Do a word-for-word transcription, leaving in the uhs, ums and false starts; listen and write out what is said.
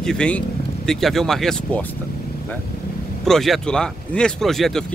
Que vem tem que haver uma resposta, né? Projeto lá, nesse projeto eu fiquei